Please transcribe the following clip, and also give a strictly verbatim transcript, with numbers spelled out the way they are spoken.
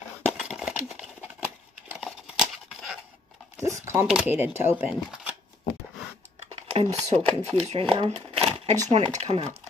This is complicated to open. I'm so confused right now. I just want it to come out.